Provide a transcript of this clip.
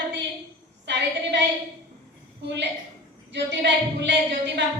હતી. સાવિત્રીબાઈ ફૂલે, જ્યોતિબાઈ ફૂલે, જ્યોતિબા.